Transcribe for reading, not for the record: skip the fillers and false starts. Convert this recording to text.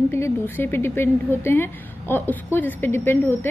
के लिए दूसरे पे डिपेंड होते हैं और उसको जिस पे डिपेंड होते हैं।